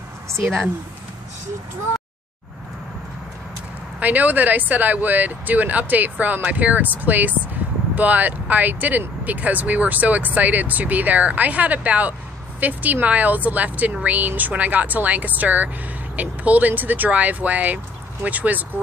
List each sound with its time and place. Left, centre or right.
4.0 s speech: right